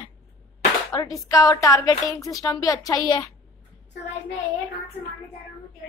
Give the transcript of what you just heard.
और इसका और टारगेटिंग सिस्टम भी अच्छा ही है। सो गाइस मैं एक हाथ से मारने जा रहा हूँ।